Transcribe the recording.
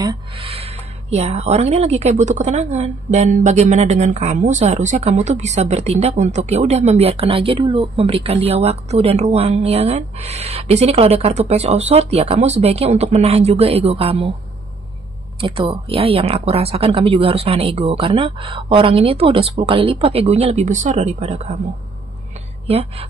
Ya, orang ini lagi kayak butuh ketenangan. Dan bagaimana dengan kamu? Seharusnya kamu tuh bisa bertindak untuk ya udah membiarkan aja dulu, memberikan dia waktu dan ruang, ya kan? Di sini kalau ada kartu Page of Swords, ya kamu sebaiknya untuk menahan juga ego kamu. Itu ya yang aku rasakan, kamu juga harus nahan ego karena orang ini tuh udah 10 kali lipat egonya lebih besar daripada kamu. Ya.